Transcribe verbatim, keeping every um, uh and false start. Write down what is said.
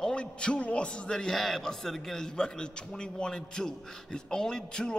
Only two losses that he had. I said again, his record is twenty-one and two. His only two